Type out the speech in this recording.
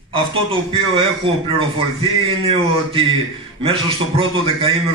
Αυτό το οποίο έχω πληροφορηθεί είναι ότι μέσα στο πρώτο δεκαήμερο